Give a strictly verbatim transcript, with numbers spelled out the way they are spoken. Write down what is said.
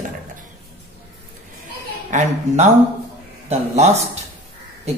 Generator. And now the last.